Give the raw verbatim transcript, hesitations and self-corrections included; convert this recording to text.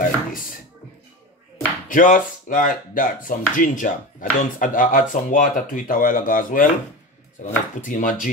Like this. Just like that. Some ginger. I don't I, I add some water to it a while ago as well. So I'm gonna put in my ginger.